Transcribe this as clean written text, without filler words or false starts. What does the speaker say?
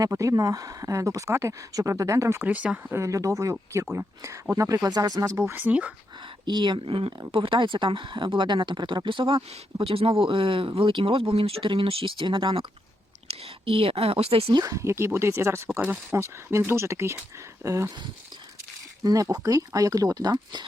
Не потрібно допускати, щоб рододендрон вкрився льодовою кіркою. От, наприклад, зараз у нас був сніг, і повертається там, була денна температура плюсова, потім знову великий мороз був мінус 4, мінус 6 над ранок. І ось цей сніг, який був, дивіться, я зараз покажу, ось, він дуже такий не пухкий, а як льод. Да?